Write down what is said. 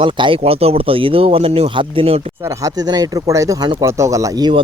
ಅಲ್ಲಿ ಕಾಯಿ ಕೊಳ್ತೋಗ್ಬಿಡ್ತದೆ. ಇದು ಒಂದು ನೀವು 10 ದಿನ ಇಟ್ಟರು ಸರ್, 10 ದಿನ ಇಟ್ಟರು ಕೂಡ ಇದು ಹಣ್ಣು ಕೊಳ್ತೋಗಲ್ಲ. ಈ ಒಂದು.